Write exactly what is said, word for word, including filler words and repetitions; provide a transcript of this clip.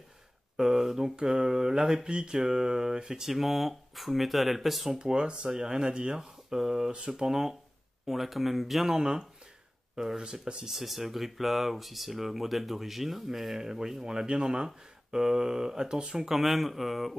Euh, donc euh, la réplique, euh, effectivement, full metal, elle pèse son poids, ça y a rien à dire. Euh, cependant, on l'a quand même bien en main. Euh, je sais pas si c'est ce grip-là ou si c'est le modèle d'origine, mais oui, on l'a bien en main. Euh, attention quand même euh,